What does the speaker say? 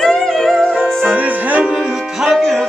But his hand in his pocket.